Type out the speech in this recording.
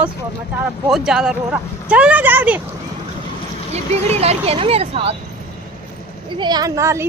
शोर मचा रहा, बहुत ज्यादा रो रहा। चलना जल्दी, ये बिगड़ी लड़की है ना मेरे साथ, इसे यहाँ नाली।